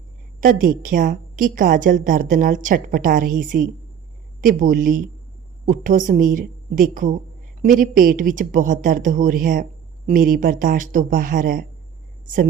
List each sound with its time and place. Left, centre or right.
0.3 s a woman's voice: right